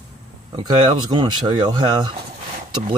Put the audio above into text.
Okay, I was going to show y'all how to bleach.